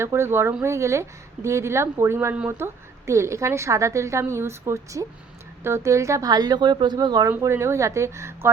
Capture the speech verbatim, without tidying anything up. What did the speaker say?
করে গরম হয়ে গেলে দিয়ে দিলাম পরিমাণ মতো তেল। এখানে সাদা তেলটা আমি ইউজ করছি। তো তেলটা ভালো করে প্রথমে গরম করে নেব যাতে।